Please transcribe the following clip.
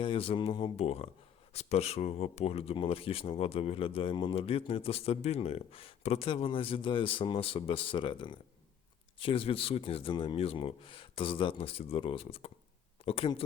Земного бога. З першого погляду монархічна влада виглядає монолітною та стабільною, проте вона з'їдає сама себе зсередини через відсутність динамізму та здатності до розвитку. Окрім того,